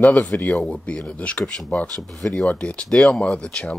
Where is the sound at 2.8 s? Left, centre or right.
Centre.